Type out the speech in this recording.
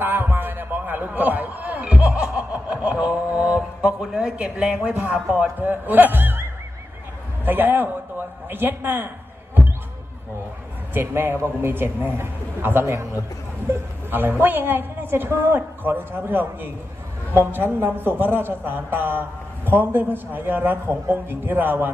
ตาออกมาเนี่ยมองหาลูกสะใภ้ โธ่พอคุณเอ้ยเก็บแรงไว้ผ่าปอดเถอะอุ๊ยขยันโชว์ตัว ไอ้เย็ดแม่ โอ้เจ็ดแม่ครับบอกกูมีเจ็ดแม่ เอาซะแรงเลย อะไรวะ ว่ายังไงท่านราชทูต ขอเดชะพระเจ้าองค์หญิง หม่อมฉันนำสู่พระราชสารตา พร้อมด้วยพระฉายาลักษณ์ขององค์หญิงธิราวัน